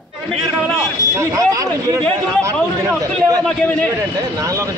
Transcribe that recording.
ఈ దేశంలో పౌరుడిగా హక్కులు లేవా మాకేమైనా?